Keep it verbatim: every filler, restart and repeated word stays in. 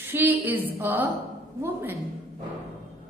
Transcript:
She is a woman.